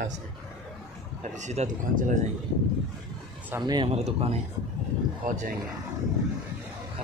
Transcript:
अभी सीधा दुकान चला जाएंगे, सामने ही हमारा दुकान है, पहुंच जाएंगे।